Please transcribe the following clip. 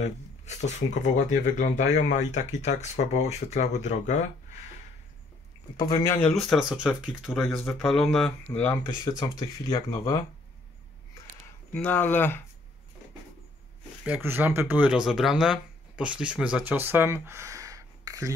Stosunkowo ładnie wyglądają, a i tak, i tak słabo oświetlały drogę. Po wymianie lustra soczewki, które jest wypalone, lampy świecą w tej chwili jak nowe. No ale jak już lampy były rozebrane, poszliśmy za ciosem.